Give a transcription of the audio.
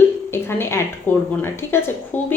এখানে অ্যাড করব না, ঠিক আছে? খুবই।